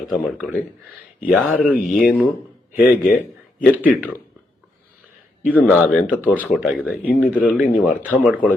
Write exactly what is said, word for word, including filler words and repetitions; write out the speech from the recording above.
ಅರ್ಥ ಮಾಡ್ಕೊಳ್ಳಿ. ಯಾರು ಏನು ಹೇಗೆ ಎತ್ತಿಟ್ರು, ಇದು ನಾವೇ ಅಂತ ತೋರಿಸ್ಕೊಟ್ಟಾಗಿದೆ. ಇನ್ನಿದ್ರಲ್ಲಿ ನೀವು ಅರ್ಥ ಮಾಡ್ಕೊಳ್ಳೋದು.